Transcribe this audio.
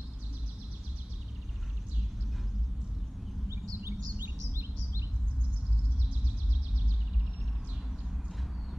(no speech)